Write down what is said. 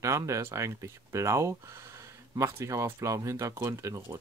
Stern, der ist eigentlich blau, macht sich aber auf blauem Hintergrund in Rot.